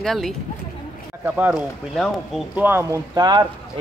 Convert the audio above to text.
Ali. Acabaram o pilão, voltou a montar.